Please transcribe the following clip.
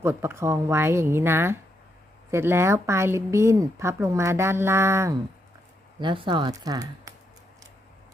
กดประคองไว้อย่างนี้นะ เสร็จแล้วปลายริบบิ้นพับลงมาด้านล่าง แล้วสอดค่ะ